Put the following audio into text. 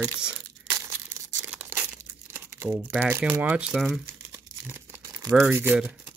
Go back and watch them. Very good.